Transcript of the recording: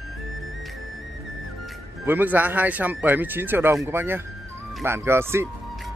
Với mức giá 279 triệu đồng các bác nhé. Bản G xịn.